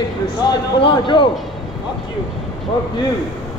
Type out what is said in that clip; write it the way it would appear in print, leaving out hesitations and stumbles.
Come on, go. Fuck you. Fuck you.